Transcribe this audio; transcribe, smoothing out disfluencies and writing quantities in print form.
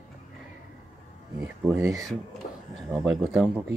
Y después de eso, sacamos para el costado un poquito.